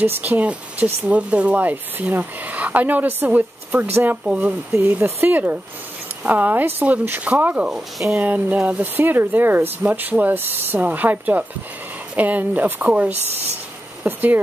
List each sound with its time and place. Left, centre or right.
0.0 s speech: right
4.7 s speech: right
7.7 s speech: centre
8.2 s speech: right